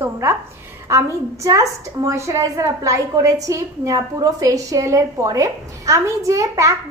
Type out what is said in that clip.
তোমরা। আমি just moisturiser apply করেছি পুরো ফেসিয়ালের পরে। আমি যে প্যাক